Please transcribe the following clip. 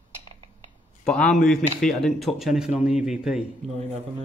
But I moved my feet, I didn't touch anything on the EVP. No, you never.